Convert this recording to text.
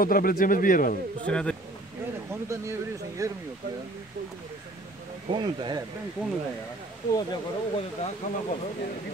Oturabileceğimiz bir yer var. Bu sene de Yani konuda niye veriyorsun? Yer mi yok ya? Konuda he, ben konuda ya. Olacak o kadar daha kalabalık yani.